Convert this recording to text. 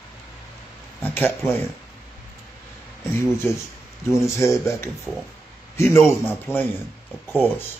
I kept playing. And he was just doing his head back and forth. He knows my playing, of course.